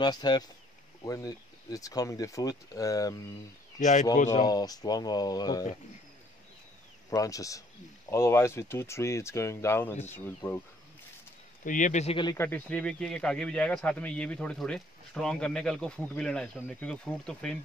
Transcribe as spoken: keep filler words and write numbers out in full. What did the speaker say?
Must have when it, it's coming the fruit um, Yeah, it goes stronger, stronger uh, Okay. branches. Otherwise, with two, three, it's going down and it will broke. तो ये basically cut इसलिए भी कि एक आगे भी जाएगा, साथ में ये भी थोड़े थोड़े स्ट्रॉन्ग करने, कल को फ्रूट भी लेना है इसमें हमने, क्योंकि फ्रूट तो फ्रेम।